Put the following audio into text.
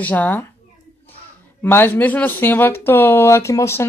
Já. Mas mesmo assim eu tô aqui mostrando.